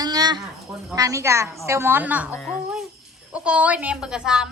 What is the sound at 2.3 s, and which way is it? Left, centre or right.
Speech, centre.